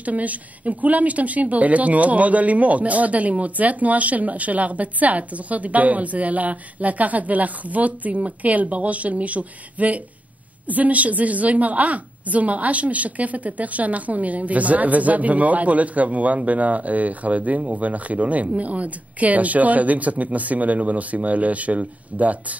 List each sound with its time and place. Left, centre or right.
0.0 s a woman's voice: right